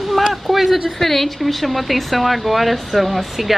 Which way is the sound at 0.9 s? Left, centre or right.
Centre.